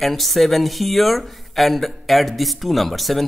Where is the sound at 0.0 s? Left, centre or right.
Centre.